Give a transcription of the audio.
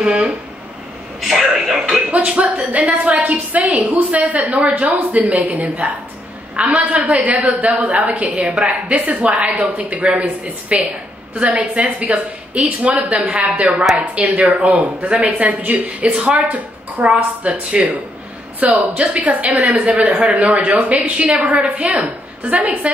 Fine, I'm good. And that's what I keep saying. Who says that Norah Jones didn't make an impact? I'm not trying to play devil's advocate here, but this is why I don't think the Grammys is fair. Does that make sense? Because each one of them have their rights in their own. Does that make sense? But it's hard to cross the two. So just because Eminem has never heard of Norah Jones, maybe she never heard of him. Does that make sense?